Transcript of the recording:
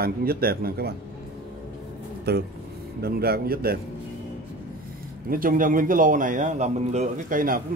Cũng rất đẹp nè các bạn, tược đâm ra cũng rất đẹp. Nói chung ra nguyên cái lô này á, là mình lựa cái cây nào cũng.